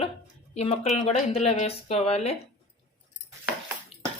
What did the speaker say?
ఈ ముక్కలను కూడా ఇందులో వేసుకోవాలి.